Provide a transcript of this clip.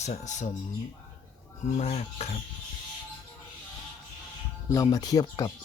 สะสม มากครับ เรามาเทียบกับ